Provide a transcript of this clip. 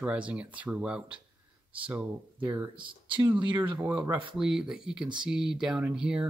It throughout. So there's 2 liters of oil roughly that you can see down in here.